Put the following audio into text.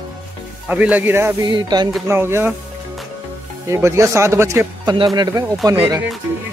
अभी लग ही रहा है। अभी टाइम कितना हो गया, ये बज गया 7:15 पे ओपन हो रहा है।